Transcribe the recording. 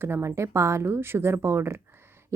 అంటే పాలు, sugar powder.